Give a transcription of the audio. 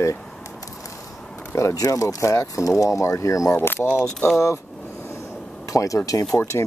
Got a jumbo pack from the Walmart here in Marble Falls of 2013-14.